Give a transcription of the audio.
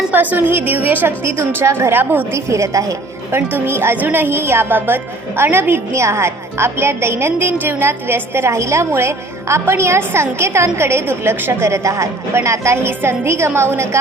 पासून ही दिव्य शक्ती तुमच्या घराभोवती फिरत आहे, पण तुम्ही अजूनही याबाबत अनभिज्ञ आहात. आपल्या दैनंदिन जीवनात व्यस्त राहिल्यामुळे आपण या संकेतांकडे दुर्लक्ष करत आहात. पण आता ही संधी गमावू नका.